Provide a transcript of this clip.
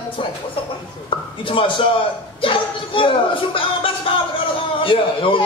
What's up? You to my side? Yeah. Shoot basketball with Yeah.